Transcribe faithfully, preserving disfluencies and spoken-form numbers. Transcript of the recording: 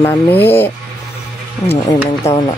Mami. Ay, man taw na.